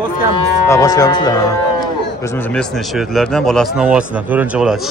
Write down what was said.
Bosganmiz. Ha, bosganmisizlar? Ha. O'zimizni местный shvedlardan, bolasi novvosidan, to'rtinchi bolasi.